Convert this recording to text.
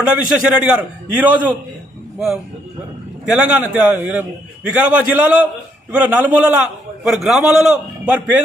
కొండ విశ్వేశ్వరరెడ్డి గారు ఈరోజు తెలంగాణ వికారాబాద్ జిల్లాలో ఇప్పుడు నలుమూలల మరి గ్రామాలలో మరి పేద.